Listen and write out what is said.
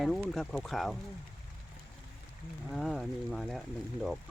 นู่นครับขาวๆมีมาแล้วหนึ่งดอก